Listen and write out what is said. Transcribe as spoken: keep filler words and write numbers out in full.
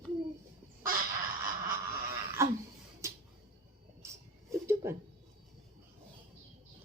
จุ๊บจุ๊บก่อน